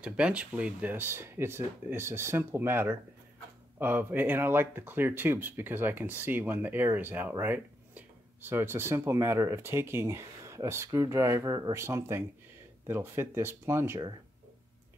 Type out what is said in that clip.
To bench bleed this, it's a simple matter of, and I like the clear tubes because I can see when the air is out, right? So it's a simple matter of taking a screwdriver or something that'll fit this plunger.